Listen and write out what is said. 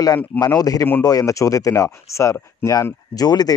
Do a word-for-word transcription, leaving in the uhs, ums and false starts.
മനോധൈര്യമുണ്ടോ എന്ന ചോദ്യത്തിന് സർ, ഞാൻ ജോലി.